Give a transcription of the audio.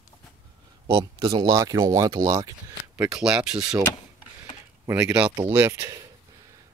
Well, it doesn't lock, you don't want it to lock, but it collapses, so when I get off the lift,